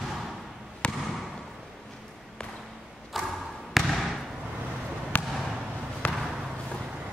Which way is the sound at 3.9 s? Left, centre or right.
Centre.